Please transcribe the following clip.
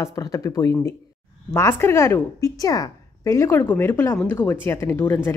స్పృహ తప్పిపోయింది. భాస్కర్ గారు పిచ్చా! పెళ్లికొడుకు మెరుపులా ముందుకు వచ్చి అతన్ని దూరం.